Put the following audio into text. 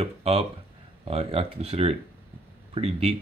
Up. I consider it pretty deep.